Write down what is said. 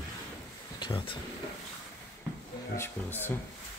Kağıt. İş burası.